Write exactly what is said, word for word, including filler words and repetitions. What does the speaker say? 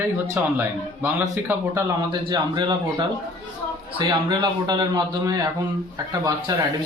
হচ্ছে অনলাইনে। বাংলা শিক্ষা পোর্টাল, আমাদের যে আমব্রেলা পোর্টাল, সেই আমব্রেলা পোর্টালের মাধ্যমে এখন একটা বাচ্চার অ্যাডমিশন।